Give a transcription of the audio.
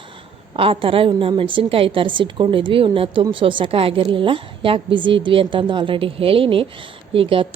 ಆ ಥರ ಇವನ್ನ ಮೆಣಸಿನ್ಕಾಯಿ ತರಿಸಿಟ್ಕೊಂಡಿದ್ವಿ. ಇವನ್ನ ತುಂಬ ಸೋಸಕ್ಕೆ ಆಗಿರಲಿಲ್ಲ, ಯಾಕೆ ಬ್ಯುಸಿ ಇದ್ವಿ ಅಂತಂದು ಆಲ್ರೆಡಿ ಹೇಳೀನಿ. ಈಗ.